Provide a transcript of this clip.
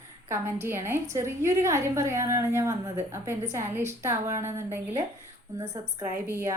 Comment ചെയ്യണേ. ചെറിയൊരു കാര്യം പറയാനാണ് ഞാൻ വന്നത്. അപ്പോൾ എന്റെ ചാനൽ ഇഷ്ടമാവുകയാണെന്നുണ്ടെങ്കിൽ ഒന്ന് സബ്സ്ക്രൈബ് ചെയ്യുക.